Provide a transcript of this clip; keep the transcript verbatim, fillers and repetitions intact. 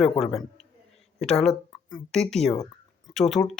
করবেন। এটা হলো তৃতীয়। চতুর্থ।